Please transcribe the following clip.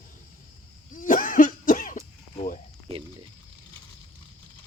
โอ้ย เห็นเลย